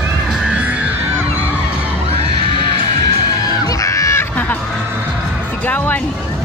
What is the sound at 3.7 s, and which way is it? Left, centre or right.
Crowd, left.